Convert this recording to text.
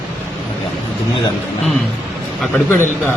దుమ్ము. పడిపోయాడు. వెళ్ళి.